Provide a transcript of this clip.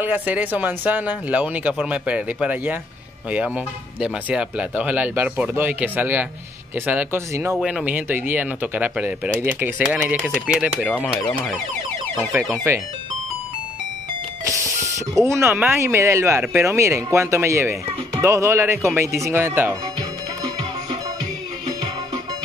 Salga cerezo manzana, la única forma de perder. Y para allá nos llevamos demasiada plata. Ojalá el bar por dos y que salga cosas. Si no, bueno, mi gente, hoy día nos tocará perder. Pero hay días que se gana, hay días que se pierde. Pero vamos a ver, vamos a ver. Con fe, con fe. Uno más y me da el bar. Pero miren cuánto me llevé. $2 con 25 centavos.